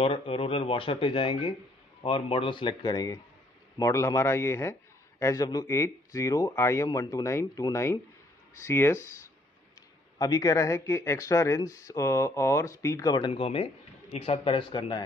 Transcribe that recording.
Roller washer पे जाएंगे और मॉडल सेलेक्ट करेंगे। मॉडल हमारा ये है HW80IM12929CS। अभी कह रहा है कि एक्स्ट्रा रिंस और स्पीड का बटन को हमें एक साथ प्रेस करना है।